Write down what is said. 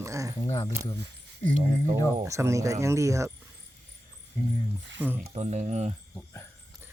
งามเลยตัว สองโต สำนีก็ยังดีครับ อีกตัวหนึ่ง